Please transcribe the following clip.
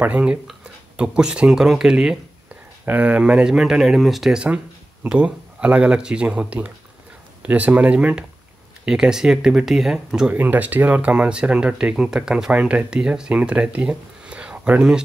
पढ़ेंगे। तो कुछ थिंकरों के लिए management and administration दो अलग अलग चीज़ें होती हैं। तो जैसे मैनेजमेंट एक ऐसी एक्टिविटी है जो इंडस्ट्रियल और कमर्शियल अंडरटेकिंग तक कन्फाइंड रहती है, सीमित रहती है, और।